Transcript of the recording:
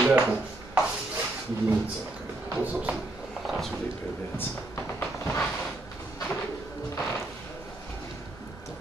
Единица. Вот, собственно, отсюда и появляется.